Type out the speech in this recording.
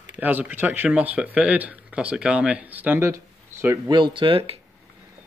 It has a protection MOSFET fitted, classic army standard, so it will take.